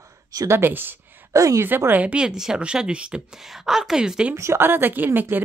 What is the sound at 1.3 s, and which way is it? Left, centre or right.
Speech, right.